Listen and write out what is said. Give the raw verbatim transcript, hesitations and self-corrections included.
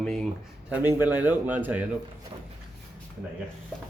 มิงชามิงเป็นไรลูกนอนเฉยอะลูก ไปไหนกัน?